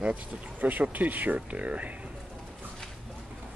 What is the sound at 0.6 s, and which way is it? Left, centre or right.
Speech, right.